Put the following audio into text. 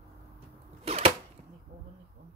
Nicht oben, nicht unten.